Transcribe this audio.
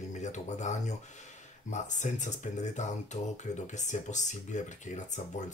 L'immediato guadagno, ma senza spendere tanto credo che sia possibile, perché grazie a voi.